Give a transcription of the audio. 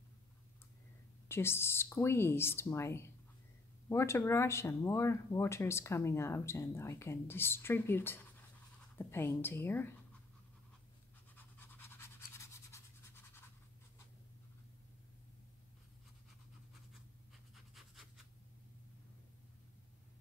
Just squeezed my water brush and more water is coming out, and I can distribute the paint here.